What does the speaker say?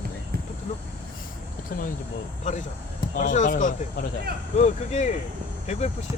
토트넘? 토트넘이지 뭐. 바르샤. 바르샤였을 것 같아. 바르샤. 그게 대구 FC.